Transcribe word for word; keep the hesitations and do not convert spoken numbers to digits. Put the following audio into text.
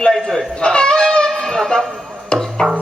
येतोय. आता.